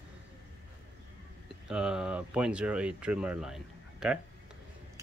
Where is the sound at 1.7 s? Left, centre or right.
Centre.